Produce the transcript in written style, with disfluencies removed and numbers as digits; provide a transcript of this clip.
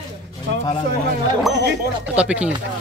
Pode falar nada. É top 15.